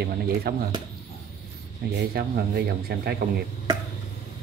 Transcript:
Mà nó dễ sống hơn, nó dễ sống hơn cái dòng sam trái công nghiệp.